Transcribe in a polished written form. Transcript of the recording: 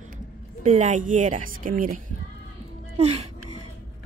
Playeras, que miren.